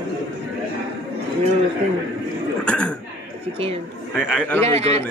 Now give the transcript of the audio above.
Your little thing. If you can. I don't really go to